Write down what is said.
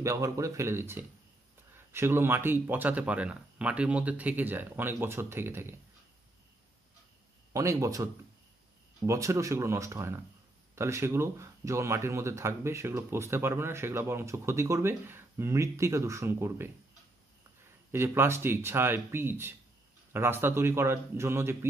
ব্যবহার করে ফেলে দিচ্ছে, সেগুলো মাটি পচাতে পারে না, মাটির মধ্যে থেকে যায় অনেক বছর থেকে থেকে, অনেক বছর বছরও সেগুলো নষ্ট হয় না। তাহলে সেগুলো যখন মাটির মধ্যে থাকবে সেগুলো পচতে পারবে না, সেগুলো বরঞ্চ ক্ষতি করবে, মৃত্তিকা দূষণ করবে। এই যে প্লাস্টিক, ছাই, পিচ, রাস্তা তৈরি করার জন্য যে